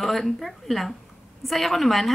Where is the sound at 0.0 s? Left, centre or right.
Centre.